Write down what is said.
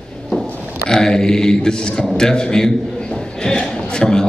This is called Deaf Mute from my